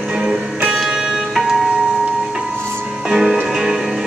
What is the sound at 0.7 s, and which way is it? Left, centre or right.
Music, centre.